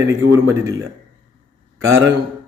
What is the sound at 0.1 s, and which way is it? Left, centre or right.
Speech, centre.